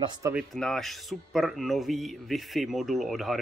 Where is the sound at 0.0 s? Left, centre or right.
Centre.